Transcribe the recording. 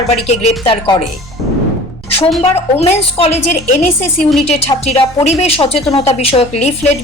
কারবারিকে গ্রেপ্তার করে। সোমবার ওমেন্স কলেজের এনএসএস ইউনিটের ছাত্রীরা পরিবেশ সচেতনতা বিষয়ক লিফলেট।